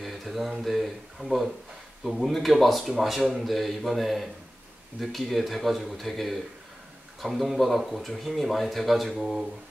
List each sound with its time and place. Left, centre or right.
0.0 s speech: centre